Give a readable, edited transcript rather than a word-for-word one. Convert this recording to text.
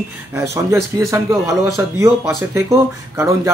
সঞ্জয় ক্রিয়েশনকেও ভালোবাসা দিও, পাশে থেকো, কারণ।